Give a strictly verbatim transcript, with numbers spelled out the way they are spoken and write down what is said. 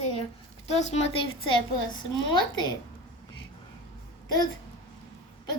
Хто смотрів цей просмотр, тот.